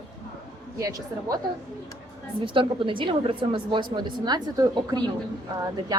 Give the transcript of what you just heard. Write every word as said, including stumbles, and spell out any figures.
Є часи роботи. З вівторка по неділю ми працюємо з восьмої до сімнадцятої, окрім дев'ятої.